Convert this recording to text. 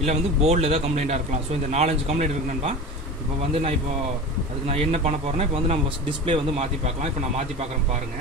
இல்லை வந்து போர்டில் ஏதாவது கம்ப்ளைண்ட்டாக இருக்கலாம். ஸோ இந்த 4-5 கம்ப்ளைண்ட் இருக்கு நண்பா. இப்போ வந்து நான் இப்போ அதுக்கு நான் என்ன பண்ண போகிறேன்னா, இப்போ வந்து நம்ம ஃபஸ்ட் டிஸ்பிளே வந்து மாற்றி பார்க்கலாம். இப்போ நான் மாற்றி பார்க்குறேன் பாருங்கள்.